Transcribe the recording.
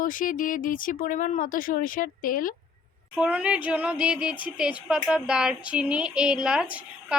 বসিয়ে দিয়ে দিচ্ছি পরিমাণ মতো সরিষার তেল। ফোড়নের জন্য দিয়ে দিচ্ছি তেজপাতা, দারচিনি, এলাচ।